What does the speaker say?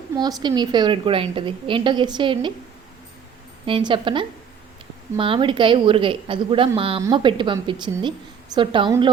Mostly మీ favourite కూడా ఉంటుంది. ఏంటో గెస్ చేయండి. నేను చెప్పనా? మామిడికాయ ఊరగాయ. అది కూడా మా అమ్మ పెట్టి పంపించింది. సో టౌన్లో.